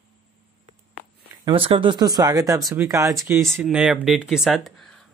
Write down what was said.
नमस्कार दोस्तों, स्वागत है आप सभी का आज के इस नए अपडेट के साथ।